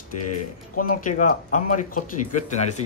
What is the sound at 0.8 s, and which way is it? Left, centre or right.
Speech, left.